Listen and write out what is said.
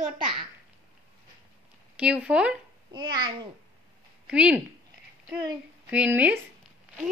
Q for Rani. Queen. Queen. Queen means?